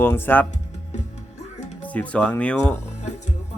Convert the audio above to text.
ง sub 12 นิ้ว